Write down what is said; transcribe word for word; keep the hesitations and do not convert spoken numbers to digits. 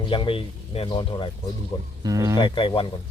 ยังไม่แน่นอนเท่าไหร่ขอดูก่อน อืม ใกล้ใกล้วันก่อน